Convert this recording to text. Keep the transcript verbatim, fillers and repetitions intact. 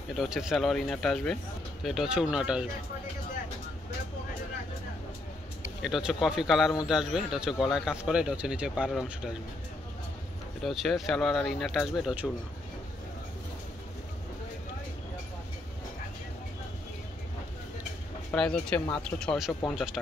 এটা হচ্ছে সালোয়ার ইনারটা আসবে। তো এটা হচ্ছে ওড়নাটা আসবে। এটা হচ্ছে কফি কালার মধ্যে আসবে। এটা হচ্ছে গলায় কাজ করে, এটা হচ্ছে নিচে পাড়ের অংশটা আসবে। এটা হচ্ছে সালোয়ার আর ইনারটা আসবে, এটা হচ্ছে ওড়না। প্রাইস হচ্ছে মাত্র ছয়শো পঞ্চাশ টাকা।